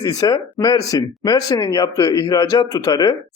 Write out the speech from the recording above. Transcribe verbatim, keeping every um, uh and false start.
ise Mersin. Mersin'in yaptığı ihracat tutarı.